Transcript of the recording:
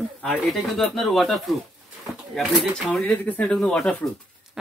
আর এটা কিন্তু আপনার ওয়াটারপ্রুফ, আপনি যে ছাউনিটা দেখতেছেন এটা কিন্তু ওয়াটারপ্রুফ।